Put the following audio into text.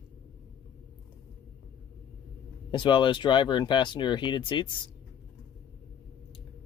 as well as driver and passenger heated seats.